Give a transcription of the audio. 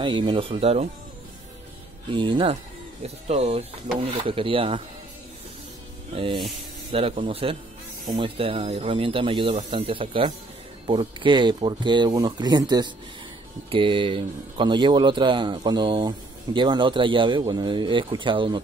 Y me lo soldaron. Y nada, eso es todo, es lo único que quería dar a conocer, cómo esta herramienta me ayuda bastante a sacar. ¿Por qué? Porque hay algunos clientes que cuando llevo la otra, cuando llevan la otra llave, bueno, he escuchado,